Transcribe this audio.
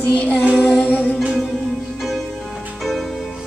The end.